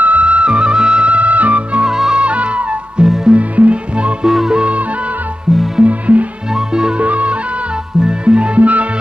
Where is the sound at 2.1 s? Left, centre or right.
Right.